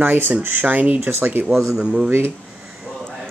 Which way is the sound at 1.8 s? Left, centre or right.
Centre.